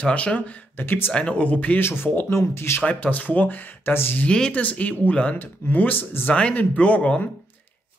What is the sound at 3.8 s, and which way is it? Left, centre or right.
Speech, left.